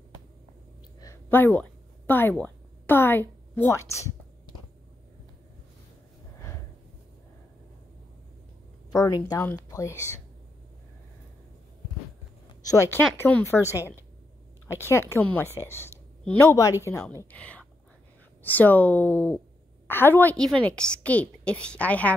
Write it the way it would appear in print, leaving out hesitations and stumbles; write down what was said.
By what? By what? By what? Burning down the place. So I can't kill him first hand. I can't kill him with my fist. Nobody can help me. So, how do I even escape if I have